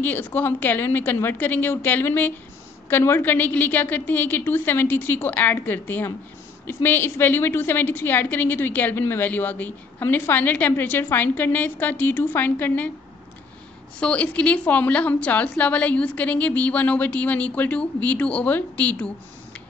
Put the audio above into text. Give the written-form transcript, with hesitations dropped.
उसको हम केल्विन में कन्वर्ट करेंगे और केल्विन में कन्वर्ट करने के लिए क्या करते हैं कि 273 को ऐड करते हैं हम इसमें। इस वैल्यू में 273 ऐड करेंगे तो ये केल्विन में वैल्यू आ गई। हमने final temperature find करना है, इसका T2 find करना है। सो इसके लिए फार्मूला हम चार्ल्स लॉ वाला यूज़ करेंगे, V1 over T1 equal to V2 over T2।